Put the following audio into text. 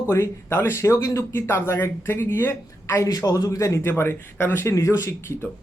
করি, তাহলে সেও কিন্তু কি তার জায়গা থেকে গিয়ে আইনি সহযোগিতা নিতে পারে, কারণ সে নিজেও শিক্ষিত।